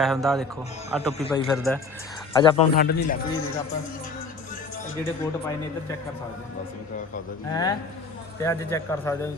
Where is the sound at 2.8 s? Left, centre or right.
Left.